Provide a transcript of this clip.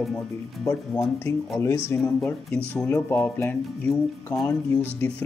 Module. But one thing always remember, in solar power plant you can't use different